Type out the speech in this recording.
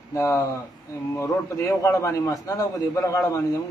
دا روډ په دې یو غاړه باندې مسند او په دې بل غاړه باندې زموږ.